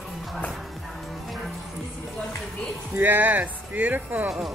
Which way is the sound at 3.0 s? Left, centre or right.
Right.